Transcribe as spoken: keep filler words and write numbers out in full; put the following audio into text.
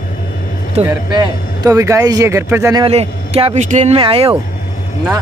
तो घर पे। तो अभी गाइस ये घर पर जाने वाले, क्या आप इस ट्रेन में आए हो? ना।